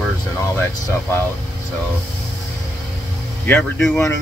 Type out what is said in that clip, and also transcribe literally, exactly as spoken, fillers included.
And all that stuff out. So you ever do one of